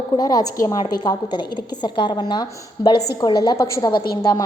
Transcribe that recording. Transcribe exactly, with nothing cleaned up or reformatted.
ಕೂಡ ರಾಜಕೀಯ ಮಾಡಬೇಕಾಗುತ್ತದೆ. ಇದಕ್ಕೆ ಸರ್ಕಾರವನ್ನ ಬಳಸಿಕೊಳ್ಳಲ್ಲ, ಪಕ್ಷದ ವತಿಯಿಂದ.